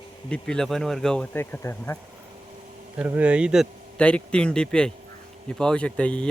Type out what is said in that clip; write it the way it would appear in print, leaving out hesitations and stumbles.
डीपीला पण वर गवत आहे खतरनाक. तर इथं डायरेक्ट तीन डीपी आहे, ही पाहू शकता. ही.